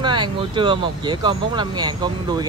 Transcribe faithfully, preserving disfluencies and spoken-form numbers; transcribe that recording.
Nó ăn buổi trưa một dĩa cơm bốn mươi lăm ngàn, cơm đùi.